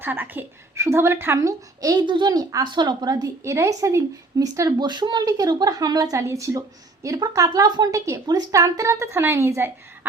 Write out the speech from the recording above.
রাখে। সুধা বলে, ঠাম্মি, এই দুজনই আসল অপরাধী, এরাই সেদিন মিস্টার বসু মল্লিকের উপর হামলা চালিয়েছিল। এরপর কাতলা ফোনটিকে পুলিশ টানতে টানতে থানায় নিয়ে যায়।